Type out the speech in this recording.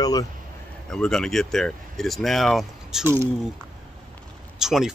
And we're gonna get there. It is now 2:25.